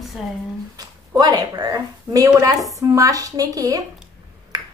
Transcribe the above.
Whatever. Mi woulda smash Nicki.